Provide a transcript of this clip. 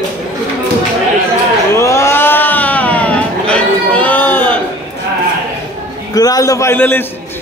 Kunal the finalist.